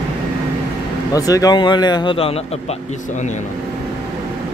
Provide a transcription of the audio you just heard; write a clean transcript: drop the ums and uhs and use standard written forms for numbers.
我是工人联合党的212年了。